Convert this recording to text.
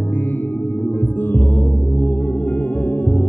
Be with the Lord.